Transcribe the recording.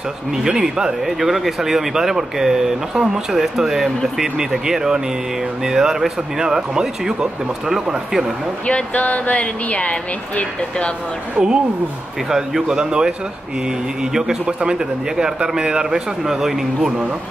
Ni yo ni mi padre, ¿eh? Yo creo que he salido mi padre porque no somos mucho de esto de decir ni te quiero, ni de dar besos, ni nada. Como ha dicho Yuko, demostrarlo con acciones, ¿no? Yo todo el día me siento tu amor. Fija, Yuko dando besos y yo que supuestamente tendría que hartarme de dar besos, no doy ninguno, ¿no?